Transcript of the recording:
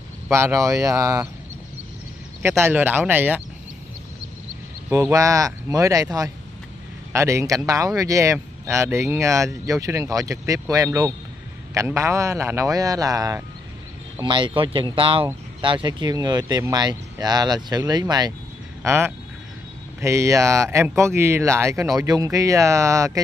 Và rồi cái tay lừa đảo này á, vừa qua mới đây thôi, ở điện cảnh báo với em, điện vô số điện thoại trực tiếp của em luôn, cảnh báo là nói là mày coi chừng tao, tao sẽ kêu người tìm mày, là xử lý mày đó. Thì em có ghi lại cái nội dung cái.